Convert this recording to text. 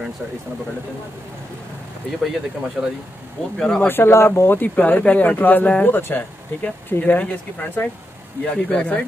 Front side इस तरह पकड़ लेते हैं। ये भैया देखें माशाल्लाह जी, बहुत प्यारा माशाल्लाह, बहुत ही प्यारे प्यारे आर्टिकल है, बहुत अच्छा है। ठीक है, ठीक है। ये इसकी फ्रंट साइड, ये आगे बैक साइड।